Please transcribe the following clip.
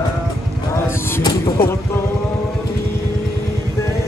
足元に。